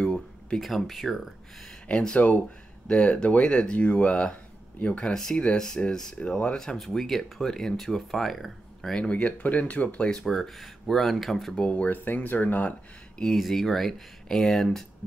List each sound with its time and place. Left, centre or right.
0.0 s a sound: centre
0.6 s speech: centre
1.9 s speech: left
2.1 s speech: left
2.9 s speech: left
6.1 s speech: left
6.6 s speech: centre
8.9 s speech: left
9.2 s speech: left
10.2 s speech: centre
11.5 s speech: left
11.9 s speech: left
13.5 s speech: centre